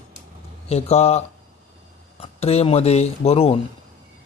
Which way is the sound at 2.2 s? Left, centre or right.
Left.